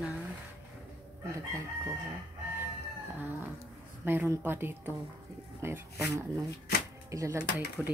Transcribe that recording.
Na ilagay ko. Mayroon pa dito. Mayroon pa ano, ilalagay ko dito.